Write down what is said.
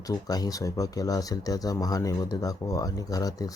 जो काही स्वयंपाक केला असेल त्याचा महानैवेद्य दाखवावा आणि घरातील.